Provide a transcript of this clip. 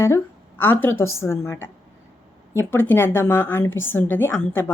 ఆతృత వస్తుంది అనమాట. ఎప్పుడు తినేద్దామా అనిపిస్తుంటుంది, అంత.